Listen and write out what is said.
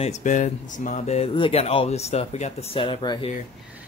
Mate's bed. This is my bed. Look at all this stuff. We got the setup right here.